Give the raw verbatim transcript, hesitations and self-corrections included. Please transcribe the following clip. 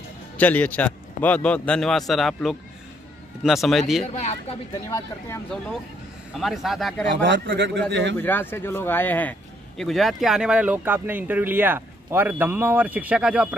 चलिए अच्छा, बहुत बहुत धन्यवाद सर, आप लोग इतना समय दिए। भाई आपका भी धन्यवाद करते हैं हम सब लोग हमारे साथ आकर आभार प्रकट करते हैं। गुजरात से जो लोग आए हैं, ये गुजरात के आने वाले लोग का आपने इंटरव्यू लिया और धम्म और शिक्षा का जो।